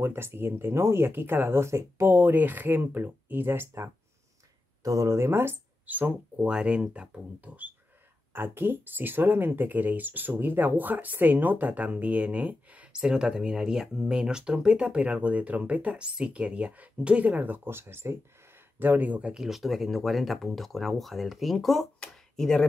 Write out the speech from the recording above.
Vuelta siguiente no, y aquí cada 12, por ejemplo, y ya está. Todo lo demás son 40 puntos. Aquí, si solamente queréis subir de aguja, se nota también, ¿eh? Se nota también, haría menos trompeta, pero algo de trompeta sí que haría. Yo hice las dos cosas, ¿eh? Ya os digo que aquí lo estuve haciendo 40 puntos con aguja del 5 y de